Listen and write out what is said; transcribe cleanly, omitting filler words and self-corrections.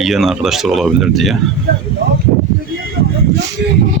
Giren arkadaşlar olabilir diye.